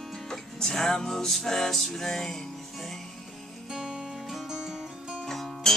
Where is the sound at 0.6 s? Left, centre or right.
Centre.